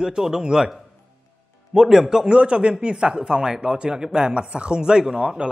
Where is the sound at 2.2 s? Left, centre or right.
Right.